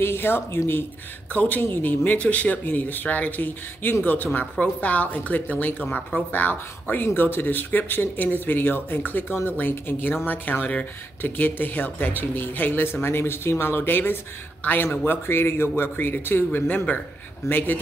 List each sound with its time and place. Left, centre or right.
0.0 s speech: left
1.3 s a woman's voice: left
14.9 s a woman's voice: left